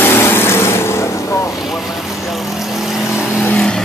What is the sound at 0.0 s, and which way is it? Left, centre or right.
Vehicle, left.